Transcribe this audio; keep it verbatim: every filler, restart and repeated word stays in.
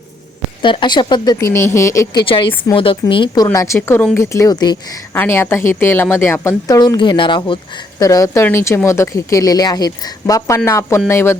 तर अशा पद्धतीने हे एक्केचाळीस मोदक मी पुरणाचे करून घेतले होते आणि आता हे तेलामध्ये आपण तळून घेणार आहोत. तर तळणीचे मोदक हे केलेले आहेत. बाप्पांना आपण नैवेद्य.